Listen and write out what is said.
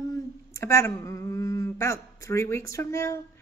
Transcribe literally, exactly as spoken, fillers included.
About, um, about three weeks from now.